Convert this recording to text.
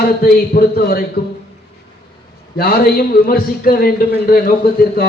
பொறுத்த வரைக்கும் யாரையும் விமர்சிக்க வேண்டும் என்ற நோக்கத்திற்காக.